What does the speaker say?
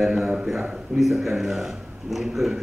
Dan pihak polis akan mengemukakan.